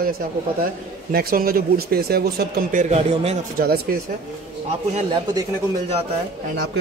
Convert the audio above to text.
जैसे आपको पता है नेक्सॉन का जो बूट स्पेस है वो सब कंपेयर गाड़ियों में सबसे ज़्यादा स्पेस है। आपको यहाँ लैंप देखने को मिल जाता है एंड आपके।